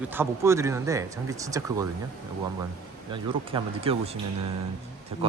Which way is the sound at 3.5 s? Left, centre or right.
Centre.